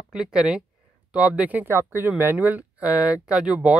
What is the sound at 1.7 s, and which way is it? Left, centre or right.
Speech, right.